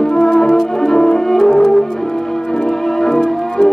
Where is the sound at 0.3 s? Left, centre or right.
Centre.